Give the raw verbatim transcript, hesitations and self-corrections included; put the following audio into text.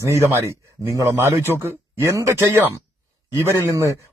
സ്നേഹിതന്മാരെ, നിങ്ങളൊന്ന് ആലോചിച്ച് നോക്ക്, എന്ത് ചെയ്യണം ഇവരിൽ നിന്ന്?